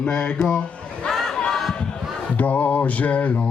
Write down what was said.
Do zielonego.